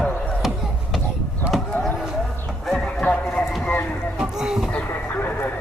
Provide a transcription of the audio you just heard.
Ve dikkatiniz için teşekkür ederim.